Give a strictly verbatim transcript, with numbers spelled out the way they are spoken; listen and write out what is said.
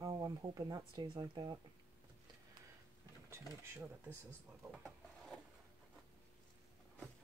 Oh, I'm hoping that stays like that. I need to make sure that this is level.